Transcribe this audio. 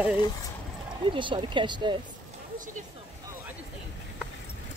We just try to catch this. We should get some. Oh, I just ate.